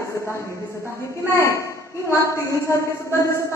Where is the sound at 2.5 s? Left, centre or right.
Left.